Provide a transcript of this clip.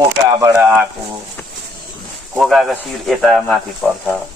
कोकाबाट आएको, कोकाको शिर यता माथि पर्छ।